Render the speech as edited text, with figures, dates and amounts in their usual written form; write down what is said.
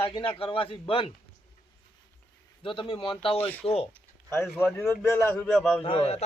દાગીના કરવાથી બંધ, જો તમે માનતા હોય તો. ખાલી સોજીનો જ 2 લાખ રૂપિયા ભાવ છે.